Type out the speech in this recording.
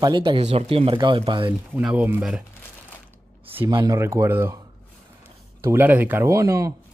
Paleta que se sortió en Mercado de Pádel, una Bomber, si mal no recuerdo. Tubulares de carbono.